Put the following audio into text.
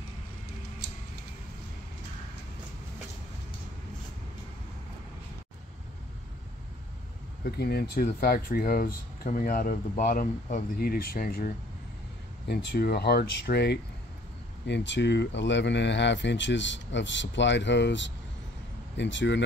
Hooking into the factory hose coming out of the bottom of the heat exchanger into a hard straight into 11.5 inches of supplied hose into another.